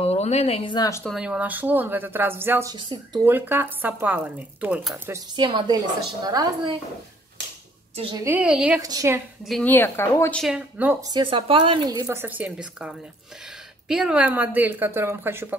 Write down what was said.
У Ронена, я не знаю, что на него нашло, он в этот раз взял часы только с опалами. Только. То есть все модели совершенно разные. Тяжелее, легче, длиннее, короче, но все с опалами, либо совсем без камня. Первая модель, которую я вам хочу показать.